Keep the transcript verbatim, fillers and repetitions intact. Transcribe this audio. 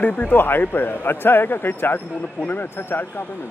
D P तो hype है यार। अच्छा है क्या कहीं चाट? पुणे पुणे में अच्छा चाट कहाँ पे मिलता?